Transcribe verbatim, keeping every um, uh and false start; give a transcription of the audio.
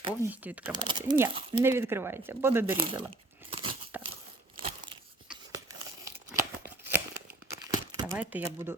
Повністю відкривається. Ні, не відкривається, бо не дорізала. Так. Давайте я буду.